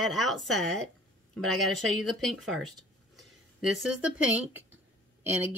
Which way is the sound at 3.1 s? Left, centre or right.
Centre.